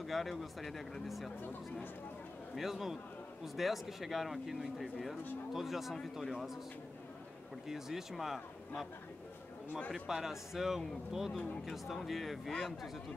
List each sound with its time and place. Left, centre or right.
0.0 s speech: centre
1.4 s speech: left
2.5 s speech: centre
7.6 s speech: centre
9.9 s speech: centre